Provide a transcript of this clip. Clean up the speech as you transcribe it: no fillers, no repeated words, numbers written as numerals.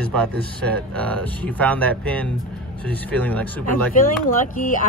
Just bought this set. She found that pin, so she's feeling like super lucky. I'm feeling lucky.